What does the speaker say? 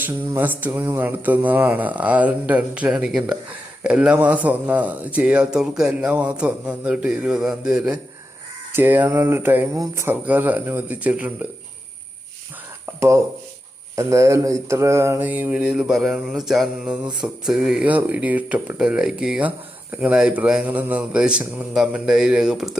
Mustering നടത്തുന്നതാണ്. ആരും tension അടിക്കണ്ട. എല്ലാ മാസം ഒന്നാം ചെയ്യാത്തവർക്ക് എല്ലാ മാസം 1-ാം തൊട്ട് 20-ാം തീയതി വരെ ചെയ്യാനുള്ള ടൈമും സർക്കാർ അനുവദിച്ചിട്ടുണ്ട്. അപ്പോൾ എന്തായാലും ഇത്രയാണ് ഈ വീഡിയോയിൽ പറയാനുള്ള. ചാനലൊന്ന് സബ്സ്ക്രൈബ് ചെയ്യുക, വീഡിയോ ഇഷ്ടപ്പെട്ടാൽ ലൈക്ക് ചെയ്യുക, നിങ്ങളുടെ അഭിപ്രായങ്ങളും നിർദ്ദേശങ്ങളും കമൻറ്റായി രേഖപ്പെടുത്തുക.